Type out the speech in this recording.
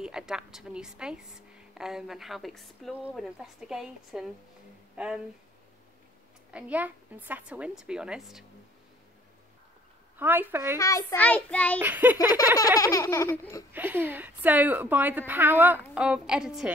Adapt to the new space, and how they explore and investigate and settle in, to be honest. Hi folks. Hi folks. So by the power of editing,